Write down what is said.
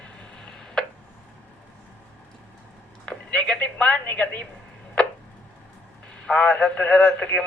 Negative man, negative. Sadtu-sadtu ki